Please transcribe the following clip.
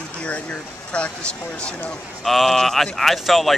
Here at your practice course, you know. I felt like.